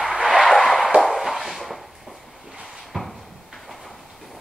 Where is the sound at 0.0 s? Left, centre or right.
Centre.